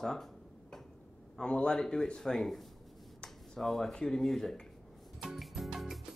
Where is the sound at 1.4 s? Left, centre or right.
Centre.